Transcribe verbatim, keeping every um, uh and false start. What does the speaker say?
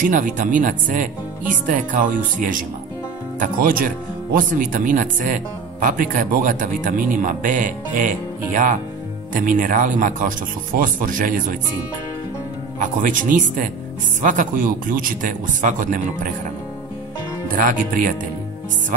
Količina vitamina C ista je kao i u svježima. Također, osim vitamina C, paprika je bogata vitaminima B, E i A, te mineralima kao što su fosfor, željezo i cink. Ako već niste, svakako ju uključite u svakodnevnu prehranu. Dragi prijatelji,